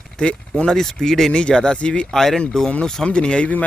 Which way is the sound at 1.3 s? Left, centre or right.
Left.